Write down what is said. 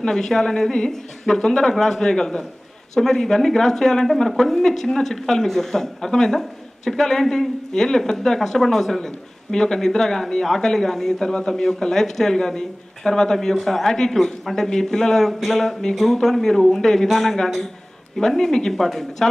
విషయాలు అనేది మీరు తొందరగా గ్రాస్ప్ చేయగలుగుతారు. సో మీరు ఇవన్నీ గ్రాస్ప్ చేయాలంటే మరి కొన్ని చిన్న చిట్కాలు మీకు చెప్తాను, అర్థమైందా? చిట్కాలు ఏంటి? ఏం లేదు, పెద్ద కష్టపడిన అవసరం లేదు. మీ యొక్క నిద్ర కానీ, ఆకలి కానీ, తర్వాత మీ యొక్క లైఫ్ స్టైల్ కానీ, తర్వాత మీ యొక్క యాటిట్యూడ్ అంటే మీ పిల్లల మీ గురువుతో మీరు ఉండే విధానం కానీ, ఇవన్నీ మీకు ఇంపార్టెంట్. చాలా.